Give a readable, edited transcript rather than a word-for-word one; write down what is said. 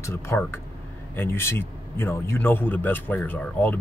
To the park and you see, you know who the best players are. All the